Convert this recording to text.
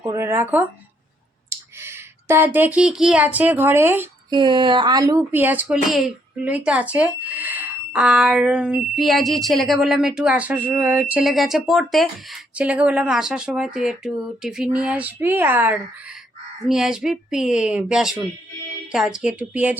করে রাখো। তা দেখি কি আছে ঘরে। আলু, পেঁয়াজ কলি এইগুলোই তো আছে। আর পেঁয়াজি ছেলেকে বললাম একটু আসার, ছেলে গেছে পড়তে, ছেলেকে বললাম আসার সময় তুই একটু টিফিন নিয়ে আসবি আর নিয়ে আসবি বেসন। তো আজকে একটু পেঁয়াজ।